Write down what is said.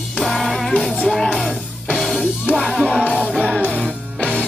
Rock guitar, rock all night.